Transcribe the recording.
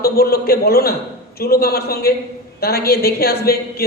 মাতব্বর লোককে বলো না, চলুক আমার সঙ্গে, তারা গিয়ে দেখে আসবে কে।